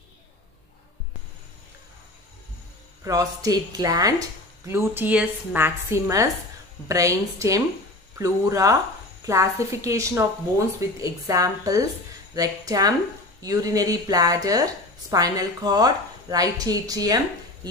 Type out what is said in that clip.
Prostate gland, gluteus maximus, brainstem, pleura, classification of bones with examples, rectum, urinary bladder, spinal cord, right atrium,